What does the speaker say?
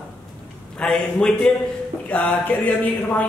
Hai mui tien, keriami rama.